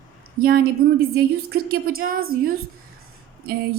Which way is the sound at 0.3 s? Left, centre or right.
Right.